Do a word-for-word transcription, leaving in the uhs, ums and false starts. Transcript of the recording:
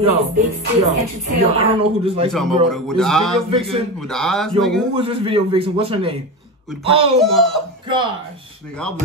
Yo, yo, yo, I don't know who this light skin girl. With, with the eyes, nigga? With the eyes, nigga? Yo, Who was this video vixen? What's her name? With oh my gosh. Nigga, I was.